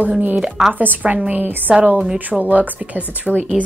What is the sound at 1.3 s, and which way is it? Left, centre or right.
Speech, right.